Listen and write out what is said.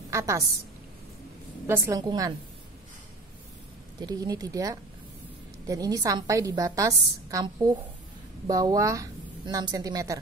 Atas plus lengkungan. Jadi ini tidak, dan ini sampai di batas kampuh bawah 6 cm.